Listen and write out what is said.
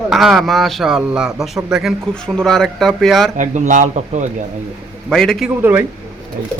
মাশাআল্লাহ, দর্শক দেখেন খুব সুন্দর আর একটা পেয়ার, একদম লাল টকটকে গিয়ার। এই যে। ভাই এটা কি কবুতর ভাই? এই।